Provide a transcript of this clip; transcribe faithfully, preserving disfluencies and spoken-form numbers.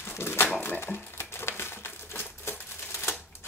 Give me a moment.